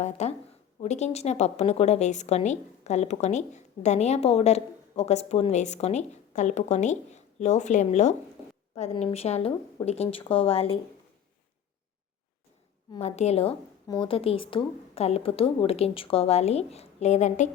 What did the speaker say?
తర్వాత ఉడికించిన పప్పును కూడా వేసుకొని కలుపుకొని ధనియా పౌడర్ ఒక స్పూన్ వేసుకొని కలుపుకొని లో ఫ్లేమ్లో 10 నిమిషాలు ఉడికించుకోవాలి. మధ్యలో మూత తీస్తూ కలుపుతూ ఉడికించుకోవాలి, లేదంటే.